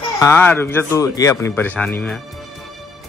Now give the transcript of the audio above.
हाँ रुक जा तू, ये अपनी परेशानी में है।